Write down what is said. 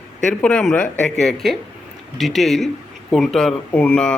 এরপরে আমরা একে একে ডিটেইল কোনটার ওড়না।